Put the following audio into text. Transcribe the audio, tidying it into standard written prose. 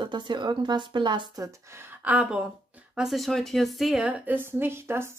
Dass hier irgendwas belastet. Aber was ich heute hier sehe, ist nicht, dass